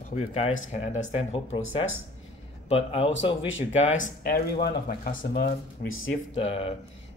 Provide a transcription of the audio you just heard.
Hope you guys can understand the whole process. But I also wish you guys, every one of my customer, receive the